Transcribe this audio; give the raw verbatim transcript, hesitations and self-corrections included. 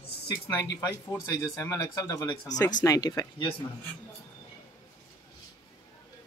Six ninety five four sizes M L XL double XL. Six ninety five. Yes madam.